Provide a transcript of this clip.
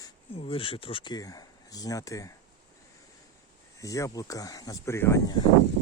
Вирішив трошки зняти яблука на зберігання.